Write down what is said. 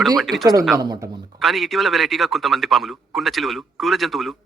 ఇక్కడ ఉందన్నమాట మనకు. కానీ ఇటీవల వెరైటీగా కొంతమంది పాములు, కుండ చిలువలు, క్రూర జంతువులు.